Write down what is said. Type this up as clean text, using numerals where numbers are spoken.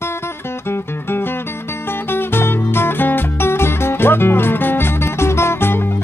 (no speech)